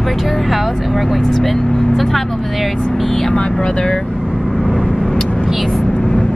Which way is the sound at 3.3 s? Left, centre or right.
Left.